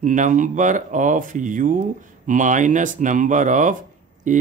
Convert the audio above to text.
Number of U minus number of A।